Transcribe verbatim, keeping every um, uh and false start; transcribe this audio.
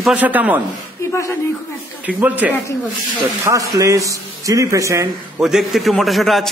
পিপাসা কেমন? পিপাসা নেই খুব একটা। ঠিক বলছে? হ্যাঁ, ঠিক বলছে। তো থার্স্টলেস, চিলি পেশেন্ট, ও দেখতে একটু মোটাসোটা আছে।